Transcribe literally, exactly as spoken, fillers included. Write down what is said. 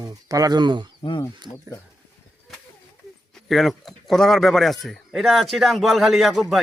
পালার জন্য। হুম। এখানে কোথাকার ব্যাপারে আছে? এটা চিটাগং বোয়ালখালী ইয়াকুব ভাই।